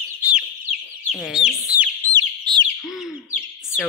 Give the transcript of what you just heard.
is so